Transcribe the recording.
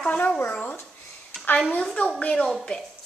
On our world, I moved a little bit.